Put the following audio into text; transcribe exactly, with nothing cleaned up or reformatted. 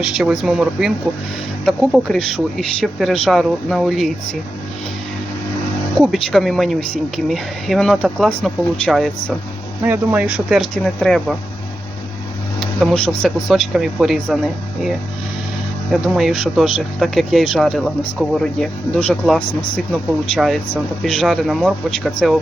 Ще візьму морквинку, таку покришу і ще пережару на олійці. Кубичками манюсінькими. І воно так класно виходить. Ну, я думаю, що терті не треба, тому що все кусочками порізане. І я думаю, що теж, так як я й жарила на сковороді. Дуже класно, ситно виходить. Та піджарена морквочка, це.